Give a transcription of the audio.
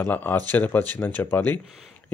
చాలా ఆశ్చర్యపరిచిందని చెప్పాలి.